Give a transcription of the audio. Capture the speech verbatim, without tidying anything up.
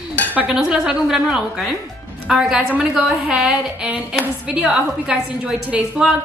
Para que no se le salga un grano en la boca, eh? Alright guys, I'm gonna go ahead and end this video. I hope you guys enjoyed today's vlog.